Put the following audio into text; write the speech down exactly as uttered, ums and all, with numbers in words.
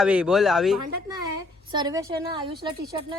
आवी बोल आवी. भांडत नाही. सर्वेश ना आयुषला टी शर्ट नाही.